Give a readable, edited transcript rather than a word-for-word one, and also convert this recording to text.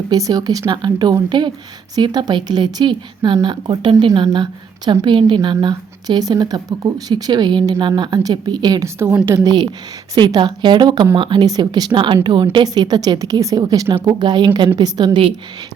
చెప్పి శివకృష్ణ అంటూ ఉంటే సీత పైకి లేచి, నాన్న కొట్టండి నాన్న, చంపేయండి నాన్న, చేసిన తప్పుకు శిక్ష వేయండి నాన్న అని చెప్పి ఏడుస్తూ ఉంటుంది. సీత ఏడవకమ్మ అని శివకృష్ణ అంటూ ఉంటే సీత చేతికి శివకృష్ణకు గాయం కనిపిస్తుంది.